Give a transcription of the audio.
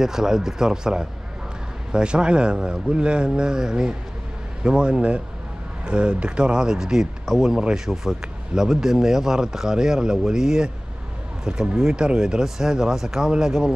يدخل على الدكتور بسرعة. فاشرح له، أنا أقول له انه يعني بما ان الدكتور هذا جديد أول مرة يشوفك، لابد انه يظهر التقارير الأولية في الكمبيوتر ويدرسها دراسة كاملة قبل.